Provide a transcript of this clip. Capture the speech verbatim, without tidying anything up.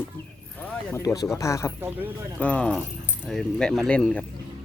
มาตรวจสุขภาพครับ ก็ เลยแวะมาเล่นกับ